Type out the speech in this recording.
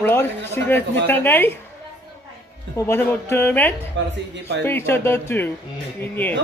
Lord, see Mr. Nay for basketball tournament. Para si EJ Special 2. Yun.